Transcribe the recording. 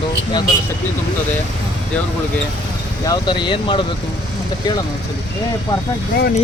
ಯಾವ ಥರ ಶಕ್ತಿ ತುಂಬುತ್ತದೆ ದೇವ್ರುಗಳಿಗೆ, ಯಾವ ಥರ ಏನು ಮಾಡಬೇಕು ಅಂತ ಕೇಳೋಣ ಒಂದ್ಸಲಿ. ಏ, ಪರ್ಫೆಕ್ಟ್ ಬ್ರೋ.